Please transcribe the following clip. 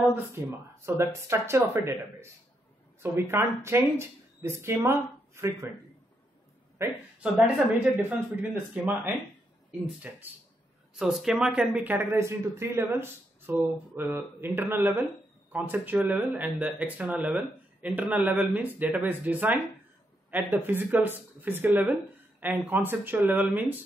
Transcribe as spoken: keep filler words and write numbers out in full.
The schema, so that structure of a database. So we can't change the schema frequently, right? So that is a major difference between the schema and instance. So schema can be categorized into three levels. So uh, internal level, conceptual level, and the external level. Internal level means database design at the physical physical level, and conceptual level means